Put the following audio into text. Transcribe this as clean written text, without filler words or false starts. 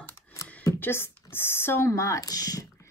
Just so much.